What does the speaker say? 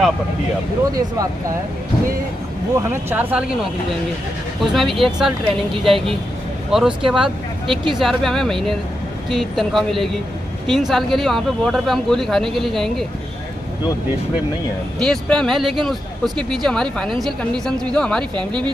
आपत्ति है? विरोध इस बात का है कि वो हमें 4 साल की नौकरी देंगे, उसमें भी 1 साल ट्रेनिंग की जाएगी और उसके बाद 21,000 रुपये हमें महीने की तनख्वाह मिलेगी। 3 साल के लिए वहाँ पे बॉर्डर पे हम गोली खाने के लिए जाएंगे। जो देश प्रेम नहीं है? देश प्रेम है, लेकिन उसके पीछे हमारी फाइनेंशियल कंडीशंस भी तो, हमारी फैमिली भी।